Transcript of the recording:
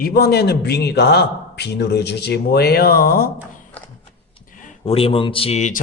이번에는 밍이가 비누를 주지 뭐예요. 우리 뭉치.